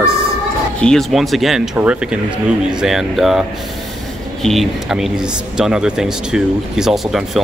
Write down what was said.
He is once again terrific in these movies, and he's done other things too. He's also done films.